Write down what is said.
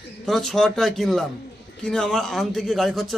ধরো 6 টাকায় কিনলাম, কিনে আমার আনতে গিয়ে গাড়ি খরচা।